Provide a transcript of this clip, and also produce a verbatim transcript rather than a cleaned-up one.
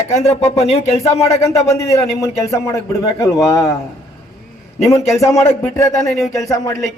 ಯಾಕಂದ್ರೆ ಪಾಪ ನೀವು ಕೆಲಸ ಮಾಡಕ್ಕಂತ ಬಂದಿದ್ದೀರಾ, ನಿಮ್ಮನ್ನ ಕೆಲಸ ಮಾಡಕ್ ಬಿಡ್ಬೇಕಲ್ವಾ? ನಿಮ್ಮನ್ನ ಕೆಲಸ ಮಾಡಕ್ ಬಿಟ್ರೆ ತಾನೇ ನೀವು ಕೆಲಸ ಮಾಡ್ಲಿಕ್ಕೆ.